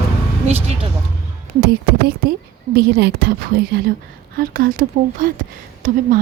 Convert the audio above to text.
মিষ্টিটা দাও। দেখতে দেখতে বিয়ের এক ধাপ হয়ে গেল, আর কাল তো বৌভাত। তবে মা।